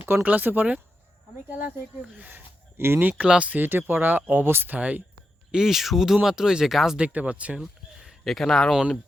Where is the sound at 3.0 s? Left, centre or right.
Right.